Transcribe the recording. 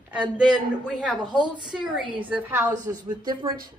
And then we have a whole series of houses with different